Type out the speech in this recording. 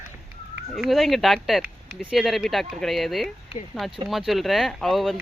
இவங்க தான் எங்கள் doctor, physiotherapy doctor கிடையாது, நான் சும்மா சொல்கிறேன். அவள் வந்து.